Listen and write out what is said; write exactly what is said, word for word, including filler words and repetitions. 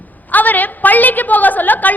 அவரு பள்ளிக்கு போக சொல்ல.